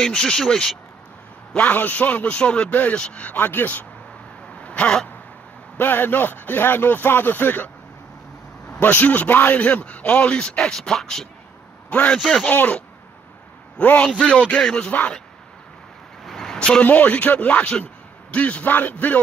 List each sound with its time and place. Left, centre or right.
0.0 s speech: centre
1.6 s a man's voice: left; by 2.7 s centre
2.7 s a man's voice: left
4.6 s a sound: left
5.8 s speech: left
8.7 s a man's voice: left; by 11.2 s centre
12.4 s a man's voice: left
14.9 s speech: left
16.3 s vehicle: centre
16.5 s speech: centre
16.8 s a man's voice: left